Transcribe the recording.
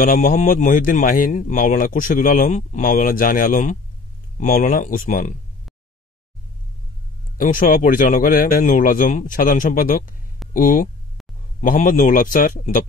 জনাব মোহাম্মদ মহিউদ্দিন মাহিন, মাওলানা খুরশেদুল আলম, মাওলানা জানে আলম, মাওলানা উসমান। এবং সভা পরিচালনা করে নুরুল আজম সাধারণ সম্পাদক ও মোহাম্মদ নুরুল আফসার।